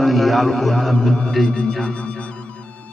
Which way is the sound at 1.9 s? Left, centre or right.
Left.